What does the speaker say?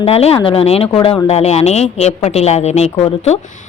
ఉండాలి, అందులో నేను కూడా ఉండాలి అని ఎప్పటిలాగానే కోరుతూ.